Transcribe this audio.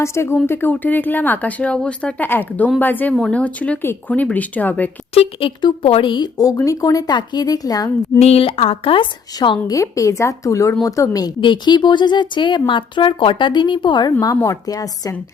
5টায় ঘুম থেকে উঠে দেখলাম আকাশের অবস্থাটা একদম বাজে, মনে হচ্ছিল কি এক্ষুনি বৃষ্টি হবে। ঠিক একটু পরেই অগ্নিকোণে তাকিয়ে দেখলাম নীল আকাশ, সঙ্গে পেঁজা তুলোর মতো মেঘ। দেখেই বোঝা যাচ্ছে মাত্র আর কটা দিনই পর মা মর্তে আসছেন।